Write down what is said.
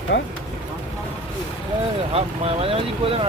হ্যাঁ, মাঝামাঝি করে দেন।